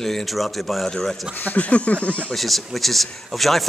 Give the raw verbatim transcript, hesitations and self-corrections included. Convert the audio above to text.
Interrupted by our director, which is which is which I.